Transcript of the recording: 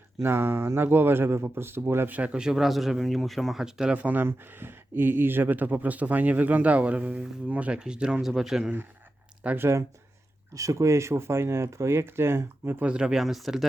Na głowę, żeby po prostu było lepsza jakość obrazu, żebym nie musiał machać telefonem i żeby to po prostu fajnie wyglądało. Może jakiś dron, zobaczymy. Także szykuję się fajne projekty. My pozdrawiamy serdecznie.